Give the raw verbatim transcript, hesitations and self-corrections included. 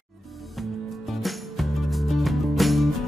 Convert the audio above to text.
(no speech)